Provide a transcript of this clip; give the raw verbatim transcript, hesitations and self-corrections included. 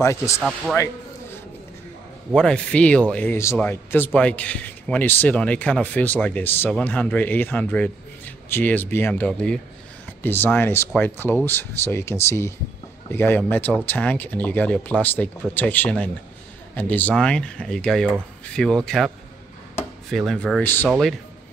Bike is upright. What I feel is like this bike, when you sit on it, kind of feels like this seven hundred, eight hundred G S B M W. Design is quite close, so you can see you got your metal tank and you got your plastic protection and, and design, and you got your fuel cap feeling very solid.